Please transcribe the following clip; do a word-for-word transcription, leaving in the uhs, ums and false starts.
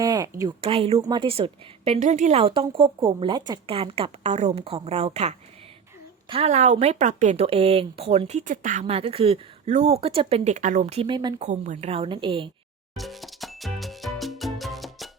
อยู่ใกล้ลูกมากที่สุด เป็นเรื่องที่เราต้องควบคุมและจัดการกับอารมณ์ของเราค่ะ ถ้าเราไม่ปรับเปลี่ยนตัวเอง ผลที่จะตามมาก็คือ ลูกก็จะเป็นเด็กอารมณ์ที่ไม่มั่นคงเหมือนเรานั่นเอง